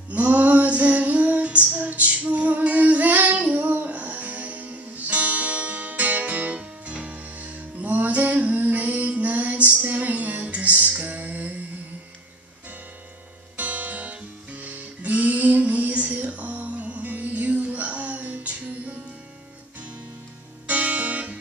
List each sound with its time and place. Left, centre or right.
0.1 s female singing: right
3.9 s music: right
13.6 s music: right
20.6 s music: right